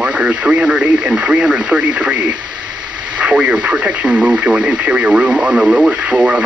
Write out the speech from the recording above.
Markers 308 and 333. For your protection, move to an interior room on the lowest floor of